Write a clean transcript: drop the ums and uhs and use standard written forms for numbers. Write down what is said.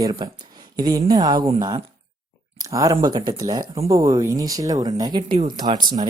இருப்பேன். இது என்ன ஆகும்னா, ஆரம்ப கட்டத்தில் ரொம்ப இனிஷியலாக ஒரு நெகட்டிவ் தாட்ஸ் நிறைய.